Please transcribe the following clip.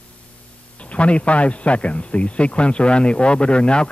25 seconds. The sequencer on the orbiter now.